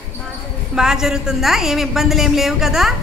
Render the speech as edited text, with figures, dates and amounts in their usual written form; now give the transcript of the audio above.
బాగా జరుగుతుందా? ఏమి ఇబ్బందులు ఏం లేవు కదా?